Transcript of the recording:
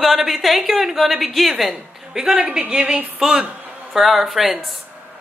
Gonna be thank you and gonna be giving. We're gonna be giving food for our friends.